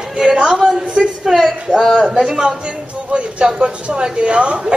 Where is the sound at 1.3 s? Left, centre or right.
Centre.